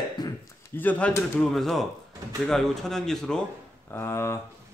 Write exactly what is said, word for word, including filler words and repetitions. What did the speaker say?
이전 활들을 들어오면서 제가 요 천연기수로 아,